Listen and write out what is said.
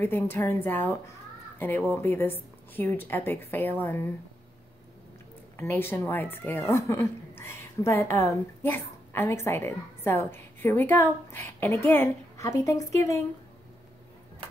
Everything turns out and it won't be this huge epic fail on a nationwide scale. But yes, I'm excited. So here we go. And again, happy Thanksgiving.